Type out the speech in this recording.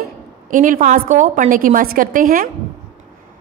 इन अल्फाज को पढ़ने की मश्क करते हैं।